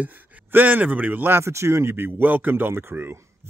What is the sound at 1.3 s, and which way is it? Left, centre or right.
Speech, right.